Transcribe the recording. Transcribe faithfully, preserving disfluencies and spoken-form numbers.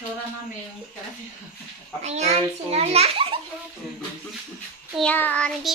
Tsura namin. Ayan, si Lola. Ayan.